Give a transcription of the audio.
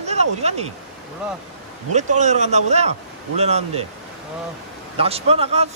나 어디 갔니? 몰라. 물에 떠내려갔나 보다. 올려놨는데. 어. 낚싯바 나가.